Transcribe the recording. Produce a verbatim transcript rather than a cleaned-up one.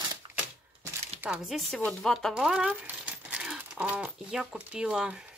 Так, здесь всего два товара. Я купила.